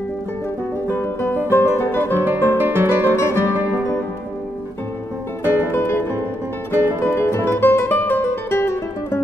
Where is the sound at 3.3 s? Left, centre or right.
Right.